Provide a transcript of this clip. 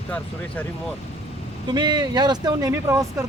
नमस्कार, सुरेश हरिमोर. तुम्ही या रस्त्यावर नेहमी प्रवास करता?